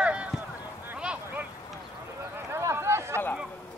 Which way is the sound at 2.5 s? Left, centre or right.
Right.